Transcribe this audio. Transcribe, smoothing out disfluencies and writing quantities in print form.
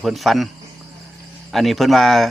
เพิ่นฝัน อันนี้เพิ่นว่า